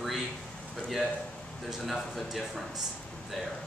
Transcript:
But yet there's enough of a difference there.